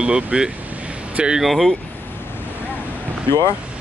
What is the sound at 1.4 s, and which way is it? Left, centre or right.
Speech, centre.